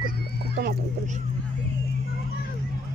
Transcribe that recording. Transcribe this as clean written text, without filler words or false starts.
كل طماطم كل شيء.